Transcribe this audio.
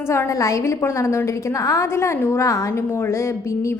ആണ് ലൈവിൽ ഇപ്പോൾ നടന്നുകൊണ്ടിരിക്കുന്ന. ആദില, നൂറ, അനുമോള്, ബിന്നി.